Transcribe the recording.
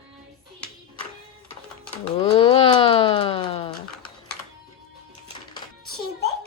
우와. 집에?